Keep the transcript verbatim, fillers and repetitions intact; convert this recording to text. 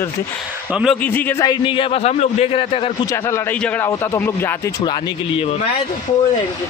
से। तो हम लोग किसी के साइड नहीं गए, बस हम लोग देख रहे थे अगर कुछ ऐसा लड़ाई झगड़ा होता तो हम लोग जाते छुड़ाने के लिए बस। मैं तो फोर।